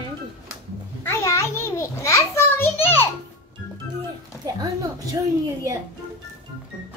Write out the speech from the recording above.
I gave it. That's all we did. Yeah, but I'm not showing you yet.